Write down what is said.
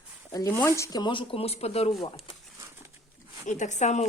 Лімончики можу комусь подарувати. І так само.